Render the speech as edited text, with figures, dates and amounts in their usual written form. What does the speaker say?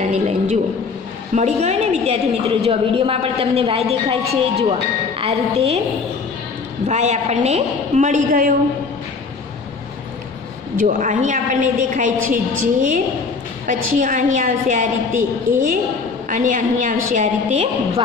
Line જુઓ, મળી ગયો ને વિદ્યાર્થી મિત્રો? જો વિડીયોમાં પણ તમને વાય દેખાય છે. જુઓ, આ રીતે વાય આપણને મળી ગયો. જો અહીં આપણને દેખાય છે જે, પછી અહીં આવશે આ રીતે એ અને અહીં આવશે આ રીતે.